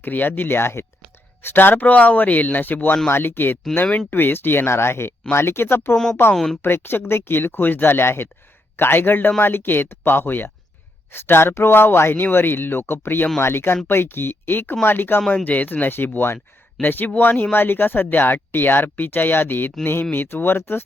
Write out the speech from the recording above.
प्रतिक्रिया दिल्या आहेत. स्टार प्रवाहावरील नशीबवान मालिकेत नवीन ट्विस्ट येणार आहे. मालिकेचा प्रोमो पाहून प्रेक्षक देखील खुश झाले आहेत. काय घडलं मालिकेत पाहूया. स्टार प्रवाह वाहिनीवरील लोकप्रिय मालिकांपैकी एक मालिका म्हणजेच नशीबवान. नशीबवान ही मालिका सध्या TRPच्या यादीत नेहमीच वरचं.